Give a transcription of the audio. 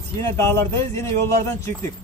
Yine dağlardayız, yine yollardan çıktık.